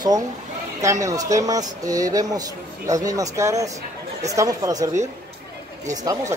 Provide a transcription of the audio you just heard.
Son, cambian los temas, vemos las mismas caras, estamos para servir y estamos aquí.